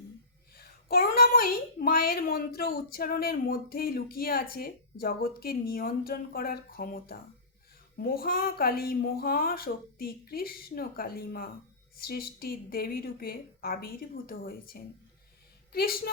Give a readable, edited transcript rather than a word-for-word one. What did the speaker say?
করুণাময়ী মায়ের মন্ত্র উচ্চারণের মধ্যেই লুকিয়ে আছে জগৎকে নিয়ন্ত্রণ করার ক্ষমতা। মহাকালী মহাশক্তি কৃষ্ণ কালী মা সৃষ্টির দেবীরূপে আবির্ভূত হয়েছেন। কৃষ্ণ।